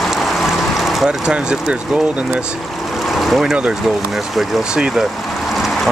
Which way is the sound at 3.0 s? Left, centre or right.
Centre.